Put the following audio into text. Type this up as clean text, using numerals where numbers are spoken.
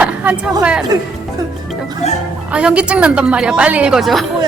한참 봐야 돼. 아, 현기증 난단 말이야. 빨리 읽어줘.